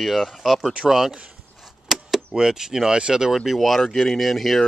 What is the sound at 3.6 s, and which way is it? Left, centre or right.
Speech, centre.